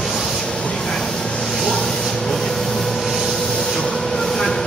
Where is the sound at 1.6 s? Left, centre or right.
Centre.